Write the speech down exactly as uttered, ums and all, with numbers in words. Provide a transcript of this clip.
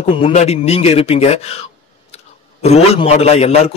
முன்னாடி நீங்க இருப்பீங்க. ரோல் மாடலா எல்லாருக்கும்.